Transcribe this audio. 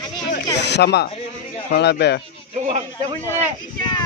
Sama. Kurang lebih.